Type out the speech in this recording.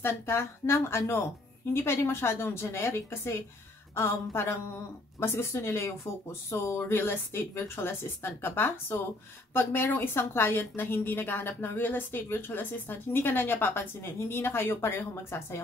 Ka ng ano. Hindi pwedeng masyadong generic kasi parang mas gusto nila yung focus. So, real estate virtual assistant ka ba? So, pag merong isang client na hindi naghahanap ng real estate virtual assistant, hindi ka na niya papansinin. Hindi na kayo pareho magsasayaw.